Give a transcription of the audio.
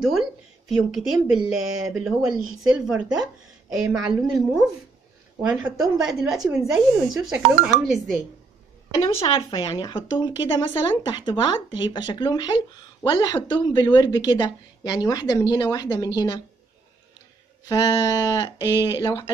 دول فيونكتين باللي هو ال silver ده مع اللون الموف، وهنحطهم بقى دلوقتي ونزين ونشوف شكلهم عامل إزاي. أنا مش عارفه يعني احطهم كده مثلا تحت بعض هيبقى شكلهم حلو، ولا احطهم بالورب كده، يعني واحدة من هنا واحدة من هنا. ف لو.